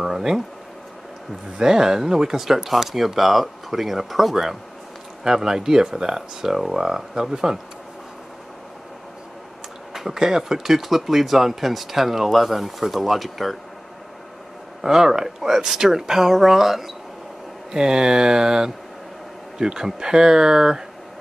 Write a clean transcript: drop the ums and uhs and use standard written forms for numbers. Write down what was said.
Running. Then we can start talking about putting in a program. I have an idea for that, so that'll be fun. Okay, I put two clip leads on pins 10 and 11 for the LogicDart. All right, let's turn the power on and do compare.